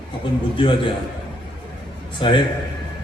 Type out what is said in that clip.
आपण बुद्धिवादी आहात साहेब.